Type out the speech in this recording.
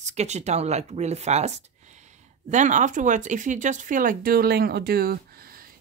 Sketch it down like really fast. Then afterwards, if you just feel like doodling or do,